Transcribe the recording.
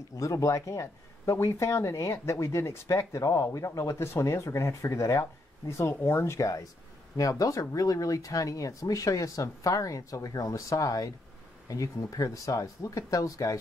Little black ant. But we found an ant that we didn't expect at all. We don't know what this one is. We're going to have to figure that out. These little orange guys. Now, those are really, really tiny ants. Let me show you some fire ants over here on the side, and you can compare the size. Look at those guys.